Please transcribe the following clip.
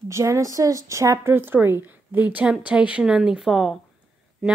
Genesis chapter 3, the temptation and the fall. Now